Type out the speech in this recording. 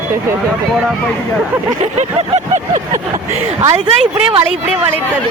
போடா பைத்தியக்காரா. அதுக்குதான் இப்படியே வளை இப்படியே வளைத்தது.